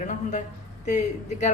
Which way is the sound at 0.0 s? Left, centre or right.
Left.